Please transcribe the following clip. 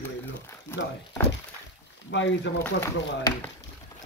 Quello. Dai. Vai, siamo a quattro mani.